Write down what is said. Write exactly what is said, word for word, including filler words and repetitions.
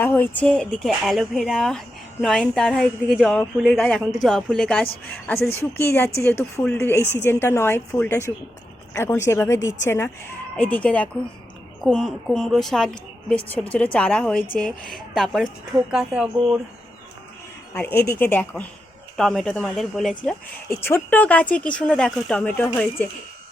হয়েছে। এদিকে অ্যালোভেরা, নয়নতারা, এদিকে জবা ফুলের গাছ। এখন তো জবা ফুলের গাছ আসলে শুকিয়ে যাচ্ছে, যেহেতু ফুল এই সিজনটা নয়, ফুলটা এখন সেভাবে দিচ্ছে না। এদিকে দেখো কুম কুমড়ো শাক বেশ ছোটো ছোটো চারা হয়েছে, তারপরে থোকা টগর। আর এদিকে দেখো টমেটো, তোমাদের বলেছিলাম এই ছোট্ট গাছে কি সুন্দর দেখো টমেটো হয়েছে।